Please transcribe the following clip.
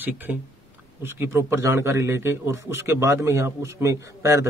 सीखें, उसकी प्रॉपर जानकारी लेके और उसके बाद में ही आप उसमें पैर।